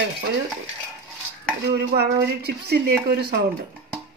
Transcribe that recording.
ഒരു ഒരു ഒരു ചിപ്സിന്റെയൊക്കെ ഒരു സൗണ്ട്.